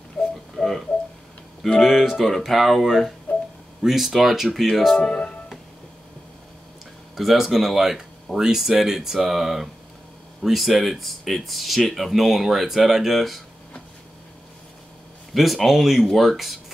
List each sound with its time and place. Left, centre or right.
0.2 s a sound: centre
1.8 s speech: centre
4.9 s speech: left
7.2 s speech: centre
15.3 s speech: centre